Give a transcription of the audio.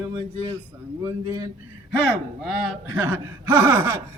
म्हणजे सांगून देईन. हा वा.